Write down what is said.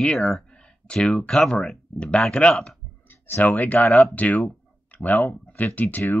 Year to cover it, to back it up. So it got up to, well, 52.